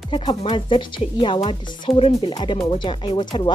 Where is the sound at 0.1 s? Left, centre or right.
Left.